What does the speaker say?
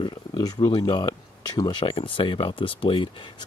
There's really not too much I can say about this blade. It's